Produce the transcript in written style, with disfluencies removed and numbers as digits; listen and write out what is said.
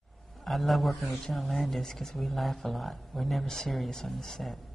I love working with John Landis because we laugh a lot. We're never serious on the set.